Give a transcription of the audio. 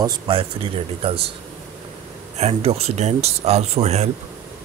By free radicals. Antioxidants also help.